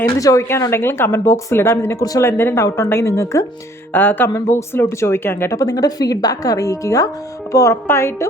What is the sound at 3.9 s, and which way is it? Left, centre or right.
Speech, left.